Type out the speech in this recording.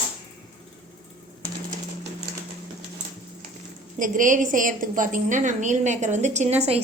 இந்த கிரேவி செய்கிறதுக்கு பார்த்திங்கன்னா நான் மீல் மேக்கர் வந்து சின்ன சைஸ்.